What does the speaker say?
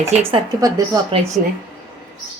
एकसारखी पद्धत वापरायची नाही.